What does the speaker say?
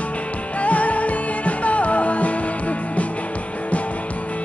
Being a boy.